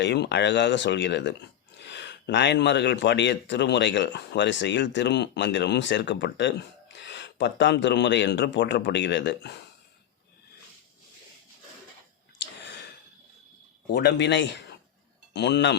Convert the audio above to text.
அழகாக சொல்கிறது. நாயன்மார்கள் பாடிய திருமுறைகள் வரிசையில் திருமந்திரமும் சேர்க்கப்பட்டு 10ஆம் திருமுறை என்று போற்றப்படுகிறது. உடம்பினை முன்னம்.